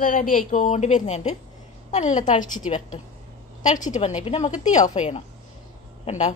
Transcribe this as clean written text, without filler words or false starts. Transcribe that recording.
Ready ആയിക്കൊണ്ട് വരുന്നുണ്ട്. നല്ല തളിച്ചിട്ട് വരട്ടും. തളിച്ചിട്ട് വന്നേ പിന്നെ നമുക്ക് തീ ഓഫ് ചെയ്യണം. കണ്ടോ?